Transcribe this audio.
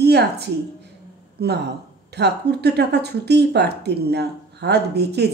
আছে? মা, ঠাকুর তো টাকা ছুতেই পারতেন না, হাত বেঁকে।